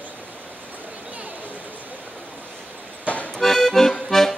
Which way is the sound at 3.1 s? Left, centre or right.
Left.